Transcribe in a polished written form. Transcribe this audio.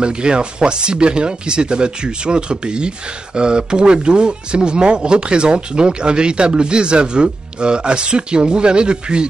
Malgré un froid sibérien qui s'est abattu sur notre pays. Pour Webdo, ces mouvements représentent donc un véritable désaveu à ceux qui ont gouverné depuis